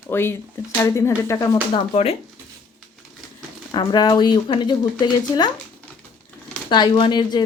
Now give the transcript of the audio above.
ওই 3500 টাকার মতো দাম পড়ে। আমরা ওই ওখানে যে ঘুরতে গেছিলাম তাইওয়ানের যে।